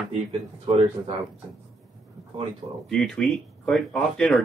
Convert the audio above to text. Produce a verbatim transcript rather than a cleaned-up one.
Deep into Twitter since I since twenty twelve. Do you tweet quite often, or